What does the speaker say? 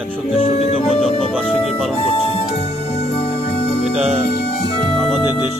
163তম জন্মবার্ষিকী পালন করছি। এটা আমাদের দেশ।